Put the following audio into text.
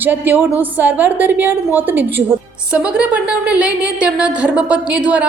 જ્યાં તેઓનું સારવાર દરમિયાન મોત નીપજ્યું હતું. સમગ્ર બનાવને લઈને તેમના ધર્મપત્ની દ્વારા.